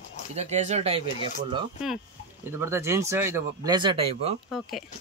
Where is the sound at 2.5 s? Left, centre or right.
Centre.